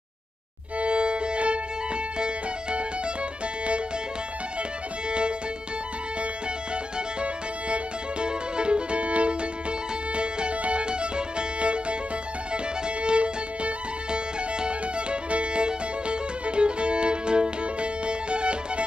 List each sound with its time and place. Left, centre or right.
0.7 s music: right
7.7 s music: right